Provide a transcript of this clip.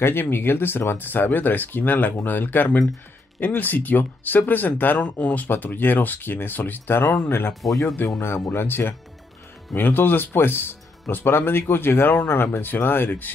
Calle Miguel de Cervantes Saavedra, esquina Laguna del Carmen. En el sitio se presentaron unos patrulleros quienes solicitaron el apoyo de una ambulancia. Minutos después, los paramédicos llegaron a la mencionada dirección.